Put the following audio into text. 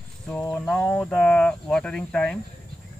So now the watering time.